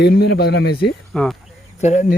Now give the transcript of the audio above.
దేవుని మీద బదనాం వేసి సరే.